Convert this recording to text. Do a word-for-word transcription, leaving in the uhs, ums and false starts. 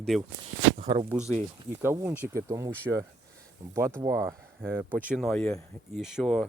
Гарбузи і кавунчики, тому що ботва е, починає і що.